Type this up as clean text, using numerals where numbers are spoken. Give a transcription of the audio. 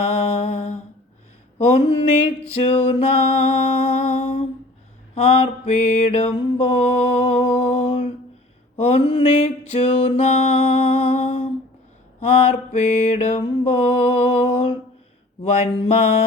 ഒന്നിച്ചു നാം ആർപ്പിടുമ്പോൾ, ഒന്നിച്ചു നാം ആർപ്പിടുമ്പോൾ. വന്മ.